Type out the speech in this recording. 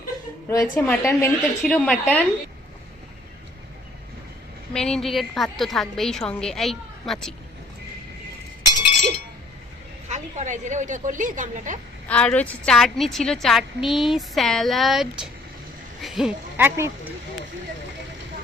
রয়েছে মাটন, মেনুতে ছিল mutton. Main ingredient ভাত তো থাকবেই সঙ্গে। এই মাছি। খালি করাই যে ওইটা করলি গামলাটা। আর রয়েছে চাটনি, ছিল চাটনি, স্যালাড। এক মিনিট।